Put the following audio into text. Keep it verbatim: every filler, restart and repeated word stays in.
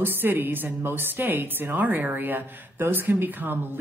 Cities and most states in our area, those can become